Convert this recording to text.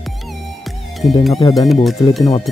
ඉතින් දැන් අපි හදන්නේ බෝතලේ තියෙන වතුර.